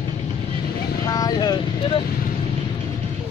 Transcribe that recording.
Hai giờ.